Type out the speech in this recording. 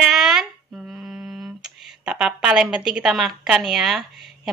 Kan? Tak apa-apa lah, yang penting kita makan ya. Yang